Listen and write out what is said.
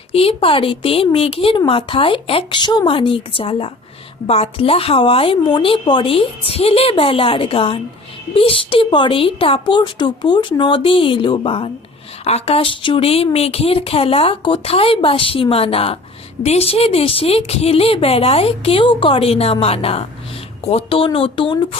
এ পাড়েতে মেঘের মাথায় 100 মানিক জ্বালা, বাতলা হাওয়ায় মনে পড়ে ছেলেবেলার গান, বৃষ্টি পড়ে টাপুর টুপুর নদে এলো বান। আকাশ জুড়ে মেঘের খেলা কোথায় বা সীমানা, দেশে দেশে খেলে বেড়ায় কেউ করে না মানা। কত নতুন।